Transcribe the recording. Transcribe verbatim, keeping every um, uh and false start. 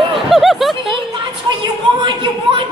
See, that's what you want. You want.